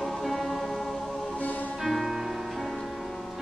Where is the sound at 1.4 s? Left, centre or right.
Left.